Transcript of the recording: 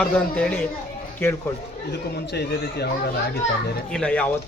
ಅಂತೇಳಿ ಕೇಳ್ಕೊಳ್ತೀವಿ. ಇದಕ್ಕೂ ಮುಂಚೆ ಇದೇ ರೀತಿ ಯಾವಾಗಾದ್ರೂ ಆಗಿತ್ತಾ ಬೇರೆ? ಇಲ್ಲ, ಯಾವತ್ತೂ.